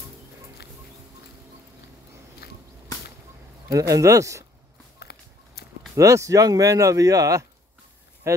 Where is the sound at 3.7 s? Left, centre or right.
Right.